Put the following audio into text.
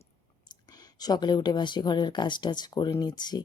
সকালে উঠে বাসি ঘরের কাজ টাজ করে নিচ্ছি।